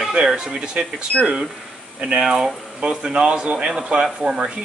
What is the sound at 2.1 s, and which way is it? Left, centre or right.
Speech, right.